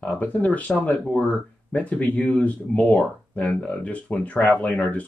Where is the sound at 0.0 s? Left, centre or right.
Centre.